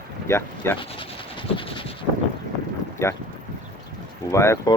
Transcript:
Gel gel. Gel. Bu bayağı.